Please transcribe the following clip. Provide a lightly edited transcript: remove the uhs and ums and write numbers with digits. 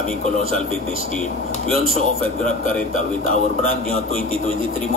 Aming Colossal Fitness Gym. We also offer Grab Car Rental with our brand new 2023.